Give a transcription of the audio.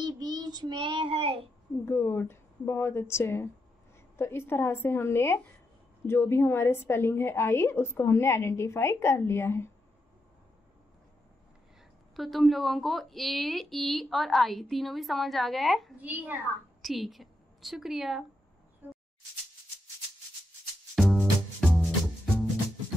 बीच में है। गुड, बहुत अच्छे हैं। तो इस तरह से हमने जो भी हमारे स्पेलिंग है आई, उसको हमने आइडेंटिफाई कर लिया है। तो तुम लोगों को ए, ई और आई तीनों भी समझ आ गए? जी हाँ। ठीक है, शुक्रिया।